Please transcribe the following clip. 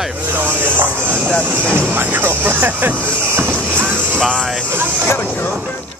I really don't want to go party. I just have to my girlfriend. Bye. You got a girlfriend?